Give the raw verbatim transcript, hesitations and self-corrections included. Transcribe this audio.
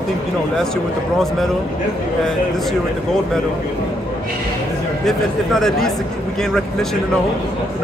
I think, you know, last year with the bronze medal and this year with the gold medal, if, if not at least we gain recognition in our, in